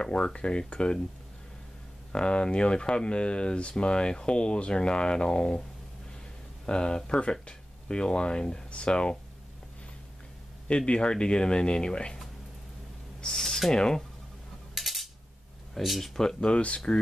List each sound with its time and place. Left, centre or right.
0.0 s speech: centre
2.1 s speech: centre
6.6 s speech: centre
10.9 s speech: centre
13.2 s speech: centre
14.7 s a sound: centre
15.7 s speech: centre
16.2 s speech: centre